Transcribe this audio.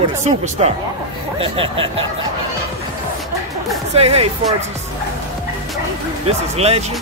For the superstar. Say hey, Forbes. This is Legend.